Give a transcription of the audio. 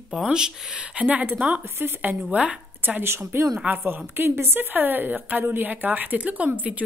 Éponge. هنا عندنا ثلاث أنواع تاع les champignons نعرفوهم. كاين بزاف قالوا لي هكا، حطيت لكم فيديو.